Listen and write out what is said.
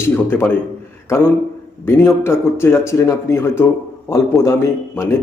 হতে পারে। কারণ বিনিয়োগটা করতে যাচ্ছিলেন আপনি হয়তো অল্প দামে বা।